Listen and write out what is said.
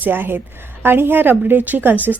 आहेत. आणि ह्या रबडीची.